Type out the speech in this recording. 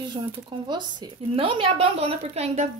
Junto com você. E não me abandona, porque eu ainda